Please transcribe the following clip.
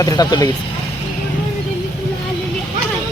टाकतो लगेच.